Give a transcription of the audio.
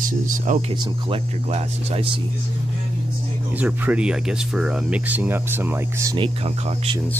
Okay, some collector glasses, I see. These are pretty, I guess, for mixing up some like snake concoctions.